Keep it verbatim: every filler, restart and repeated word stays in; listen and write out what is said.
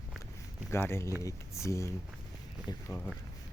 Garden lake, gym, এরপর।